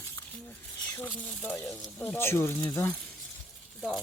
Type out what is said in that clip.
Ну, чорні, да, я збираю. Чорні, да? Да.